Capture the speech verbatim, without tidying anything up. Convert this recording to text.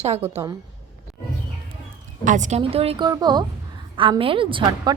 স্বাগতম। আজকে আমি তৈরি করব আমের ঝটপট।